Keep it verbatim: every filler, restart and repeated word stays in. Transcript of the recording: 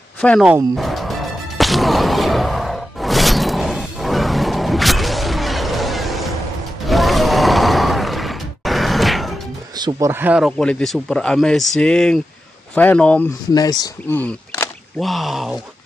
Venom. Superhero quality super amazing Venom nice. Mm. Wow.